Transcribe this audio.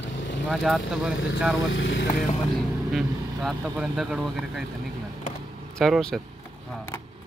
माझ्या आत्तापर्यंत 4 वर्षाच्या करिअरमध्ये तर आत्तापर्यंत दगड वगैरे काही तर निघला नाही. 4 वर्षात? हां.